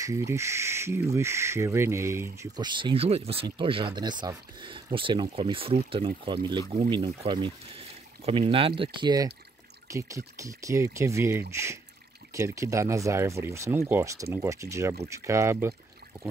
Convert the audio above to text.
Vixe, Veneide, você é entojada, né, Sava? Você não come fruta, não come legume, não come nada que é verde, que dá nas árvores. Você não gosta de jabuticaba.